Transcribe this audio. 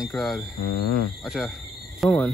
Claude. Watch out. No man.